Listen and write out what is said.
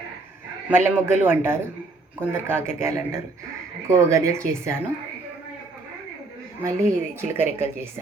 మల్లె మొగ్గలు అంటారు, కొందరు కాకరకాయలు అంటారు. కోవగరిజలు చేశాను. మళ్ళీ ఇది చిలకరెక్కలు చేశాను.